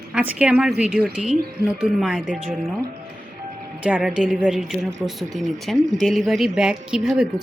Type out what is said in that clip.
আজকে আমার ভিডিওটি নতুন মায়েদের জন্য, যারা ডেলিভারির জন্য প্রস্তুতি নিচ্ছেন, ডেলিভারি ব্যাগ কিভাবে।